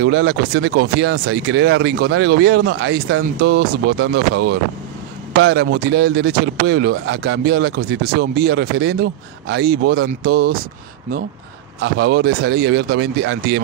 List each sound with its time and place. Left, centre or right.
0.0 s speech: right
3.3 s speech: right
11.8 s speech: right